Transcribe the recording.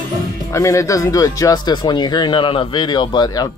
I mean, it doesn't do it justice when you're hearing that on a video, but